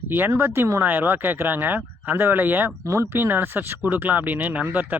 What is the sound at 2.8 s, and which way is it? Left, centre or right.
Speech, right.